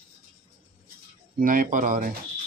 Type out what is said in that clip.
नए पर आ रहे हैं।